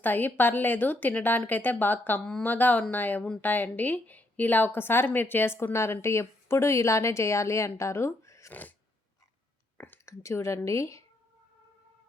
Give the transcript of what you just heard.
పర్లేదు, తినడానికైతే బాగా కమ్మగా ఉంటాయండి. ఇలా ఒకసారి మీరు చేసుకున్నారంటే ఎప్పుడు ఇలానే చేయాలి అంటారు. చూడండి.